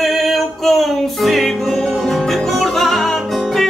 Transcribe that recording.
Eu consigo recordar.